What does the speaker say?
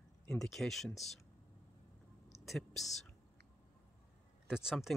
Indications, tips that something.